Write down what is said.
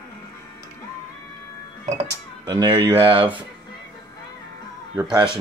And there you have your passion.